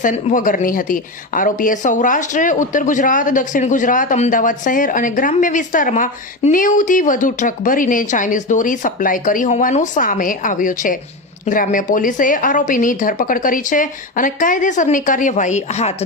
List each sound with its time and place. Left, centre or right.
0.0 s speech: left